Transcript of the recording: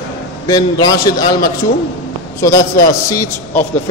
bin Rashid Al Maktoum. So that's the seat of the